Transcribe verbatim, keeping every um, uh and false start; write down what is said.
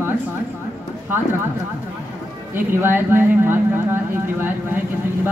पास हाथ रखा। एक रिवायत में है हाथ रखा, एक रिवायत में है कि तीन बार।